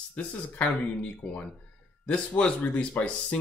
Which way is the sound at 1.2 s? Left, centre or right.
Left.